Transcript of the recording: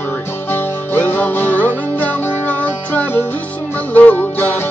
Here we go. Well, I'm running down the road trying to loosen my load. Got